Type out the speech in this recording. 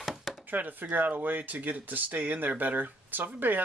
Try to figure out a way to get it to stay in there better. So if anybody has